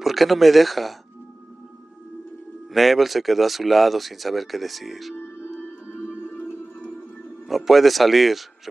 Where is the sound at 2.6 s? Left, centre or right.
Centre.